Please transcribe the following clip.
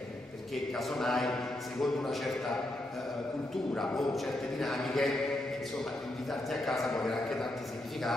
Perché casomai, secondo una certa cultura o certe dinamiche, insomma, invitarti a casa può avere anche tanti significati.